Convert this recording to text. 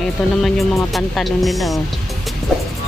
Ito naman yung mga pantalon nila, oh.